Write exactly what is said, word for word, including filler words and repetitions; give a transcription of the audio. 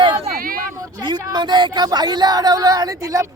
Lift मध्ये एका बाईला अडवलं आणि तिला.